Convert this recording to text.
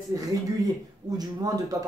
régulier, ou du moins de ne pas